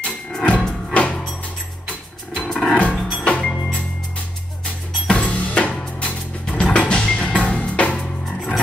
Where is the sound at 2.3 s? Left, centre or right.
Left.